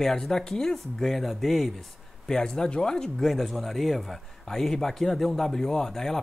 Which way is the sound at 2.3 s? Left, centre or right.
Centre.